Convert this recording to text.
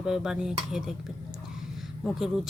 বানিয়ে খেয়ে দেখবেন, মুখে রুচি।